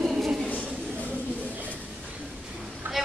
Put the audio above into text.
There